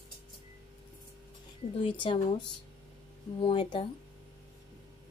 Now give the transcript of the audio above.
2 চামচ ময়দা।